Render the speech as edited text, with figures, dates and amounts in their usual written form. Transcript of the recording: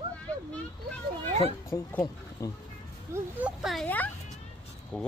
콩, 콩, 콩. 응. 누구 거야? 그거.